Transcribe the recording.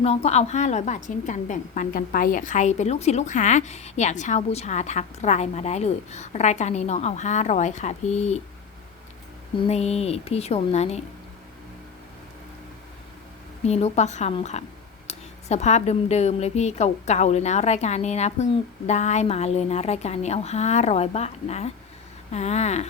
น้องก็เอา 500 บาทเช่นกันแบ่งปันกันไปอ่ะใครเป็นลูกศิษย์ลูกหา อยากเช่าบูชาทักไลน์มาได้เลย รายการนี้น้องเอา 500 ค่ะพี่ นี่พี่ชมนะนี่ มีลูกประคำค่ะ สภาพเดิมๆเลยพี่เก่าๆเลยนะ รายการนี้นะเพิ่งได้มาเลยนะ รายการนี้เอา 500 บาทนะ